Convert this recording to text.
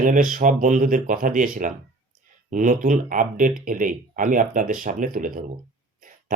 চ্যানেলের সব বন্ধুদের কথা দিয়েছিলাম, নতুন আপডেট এলেই আমি আপনাদের সামনে তুলে ধরব।